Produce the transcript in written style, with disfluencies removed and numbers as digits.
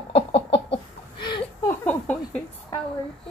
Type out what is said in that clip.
Oh, you're sour.